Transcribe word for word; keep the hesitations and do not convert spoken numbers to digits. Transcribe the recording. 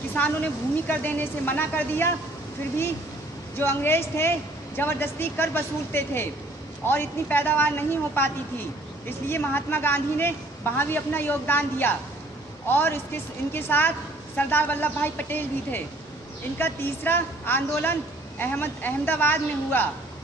किसानों ने भूमि कर देने से मना कर दिया, फिर भी जो अंग्रेज़ थे ज़बरदस्ती कर वसूलते थे और इतनी पैदावार नहीं हो पाती थी। इसलिए महात्मा गांधी ने वहाँ भी अपना योगदान दिया और इसके इनके साथ सरदार वल्लभ भाई पटेल भी थे। इनका तीसरा आंदोलन अहमद अहमदाबाद में हुआ।